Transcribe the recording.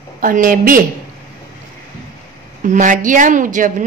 અને 2, માગ્યા મુજબ.